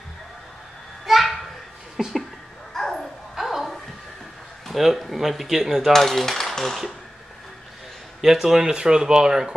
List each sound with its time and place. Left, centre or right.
1.0 s a sound: centre
2.0 s speech: centre
2.7 s bow-wow: centre
3.3 s a sound: centre
4.6 s speech: centre
5.9 s speech: centre
8.2 s speech: centre